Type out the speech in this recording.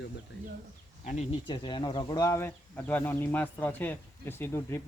એની નીચે છે એનો રગડો આવે અથવા એનો નિમાસ્ત્ર છે એ સીધું ડ્રીપ.